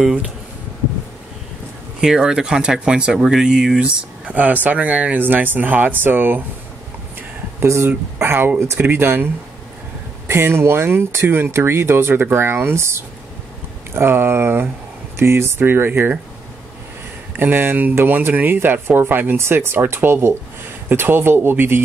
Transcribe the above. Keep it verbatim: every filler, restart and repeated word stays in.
Moved. Here are the contact points that we're gonna use. Uh, soldering iron is nice and hot, so this is how it's gonna be done. Pin one, two, and three, those are the grounds. Uh, these three right here. And then the ones underneath that, four, five, and six, are twelve volt. The twelve volt will be the